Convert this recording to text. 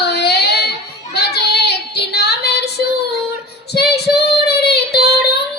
হৃদয়ে বাজে একটি নামের সুর, সেই সুরেরই তরঙ্গ।